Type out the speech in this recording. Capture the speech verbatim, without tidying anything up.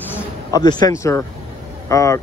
Of the sensor uh,